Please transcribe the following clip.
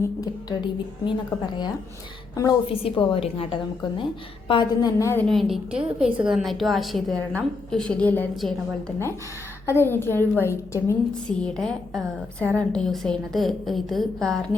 Get ready with me എന്നൊക്കെ പറയാം. നമ്മൾ ഓഫീസിൽ പോകാൻ ഒരുങ്ങാം കേട്ടോ നമുക്കൊന്ന്. അപ്പോൾ ആദ്യം തന്നെ അതിന് വേണ്ടിയിട്ട് ഫേസൊക്കെ നന്നായിട്ട് വാഷ് ചെയ്ത് തരണം, യൂഷ്വലി എല്ലാവരും ചെയ്യണ പോലെ തന്നെ. അത് കഴിഞ്ഞിട്ട് ഞാനൊരു വൈറ്റമിൻ സിയുടെ സെറം കേട്ടോ യൂസ് ചെയ്യണത്. ഇത്.